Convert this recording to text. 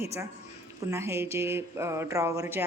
घ्यायचा. पुन्हा हे जे ड्रॉवर जे.